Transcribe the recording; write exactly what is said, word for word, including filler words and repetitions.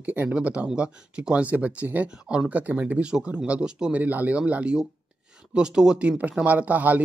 के एंड में बताऊंगा कि कौन से बच्चे हैं और उनका कमेंट भी शो करूंगा। दोस्तों मेरे लाल एवं लालियों, दोस्तों वो तीन प्रश्न हमारा था हाल।